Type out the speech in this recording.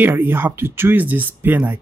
Here you have to choose this pen icon.